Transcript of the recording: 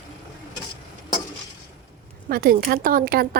มาถึงขั้นตอนการ